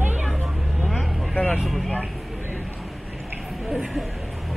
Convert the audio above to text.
看看是不是啊？